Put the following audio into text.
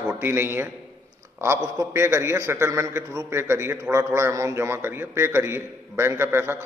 होती नहीं है। आप उसको पे करिए, सेटलमेंट के थ्रू पे करिए, थोड़ा थोड़ा अमाउंट जमा करिए, पे करिए, बैंक का पैसा।